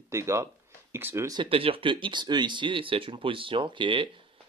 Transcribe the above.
Est égal XE, c'est-à-dire que XE ici, c'est une position qui est